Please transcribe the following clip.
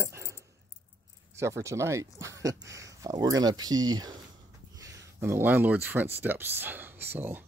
Except for tonight, we're gonna pee on the landlord's front steps. So.